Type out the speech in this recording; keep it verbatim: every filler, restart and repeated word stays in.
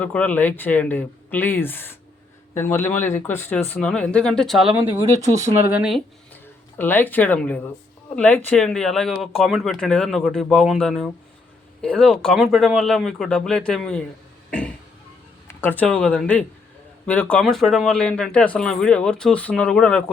కూడా లైక్ చేయండి ప్లీజ్. నేను మళ్ళీ మళ్ళీ రిక్వెస్ట్ చేస్తున్నాను, ఎందుకంటే చాలామంది వీడియో చూస్తున్నారు కానీ లైక్ చేయడం లేదు. లైక్ చేయండి, అలాగే ఒక కామెంట్ పెట్టండి, ఏదన్నా ఒకటి బాగుందని ఏదో కామెంట్ పెట్టడం వల్ల మీకు డబ్బులు అయితే ఏమి ఖర్చు అవ్వవు కదండి. మీరు కామెంట్స్ పెట్టడం వల్ల ఏంటంటే అసలు నా వీడియో ఎవరు చూస్తున్నారో కూడా నాకు.